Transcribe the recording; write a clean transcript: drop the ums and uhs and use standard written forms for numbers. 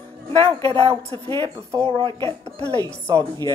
Now get out of here before I get the police on you.